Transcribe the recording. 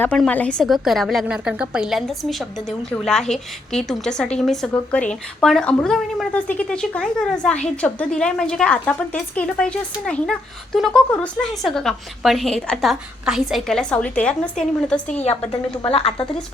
पण मला हे सगळं करावं लागणार, कारण का पहिल्यांदाच मी शब्द देऊन ठेवला आहे की तुमच्यासाठी मी सगळं करेन. पण अमृतावहिनी म्हणत असते की त्याची काय गरज आहे, शब्द दिलाय म्हणजे काय आता पण तेच केलं पाहिजे असं नाही ना, तू नको करूस ना हे सगळं काम. पण हे आता काहीच ऐकायला सावली तयार नसते आणि म्हणत असते की याबद्दल मी तुम्हाला आता तरी.